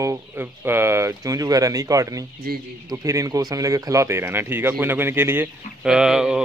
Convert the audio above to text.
चूंज वगैरह नहीं काटनी। जी जी। तो फिर इनको समझ लगे खिलाते रहना, ठीक है, कोई ना कोई इनके लिए।